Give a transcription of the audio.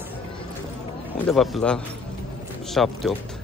Undeva pe la 7-8.